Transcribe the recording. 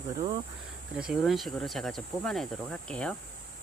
그래서 이런 식으로 제가 좀 뽑아내도록 할게요.